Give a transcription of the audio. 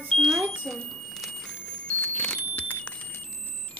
Становится.